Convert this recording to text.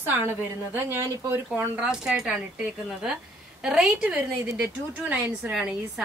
ആണ് വരുന്നത്. ഞാനിപ്പോ ഒരു കോൺട്രാസ്റ്റ് ആയിട്ടാണ് ഇട്ടേക്കുന്നത്. റേറ്റ് വരുന്നത് ഇതിന്റെ 2290 ആണ് ഈ.